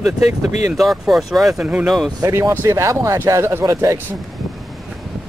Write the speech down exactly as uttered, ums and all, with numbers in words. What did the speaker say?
It takes to be in Dark Force Rising, who knows? Maybe you want to see if Avalanche has, has what it takes.